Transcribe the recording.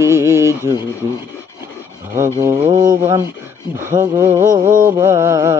যুগে ভগবান ভগবান।